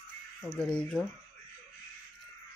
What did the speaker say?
Of the radio.